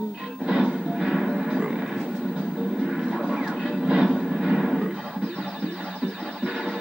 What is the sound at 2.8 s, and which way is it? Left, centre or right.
Vehicle, centre.